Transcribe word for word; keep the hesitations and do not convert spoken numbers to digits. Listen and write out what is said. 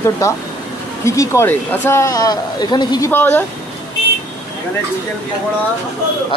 ভেতরটা কি কি করে? আচ্ছা, এখানে কি কি পাওয়া যায়? এখানে চিকেন পকোড়া।